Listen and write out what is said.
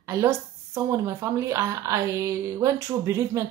I lost someone in my family. I went through bereavement.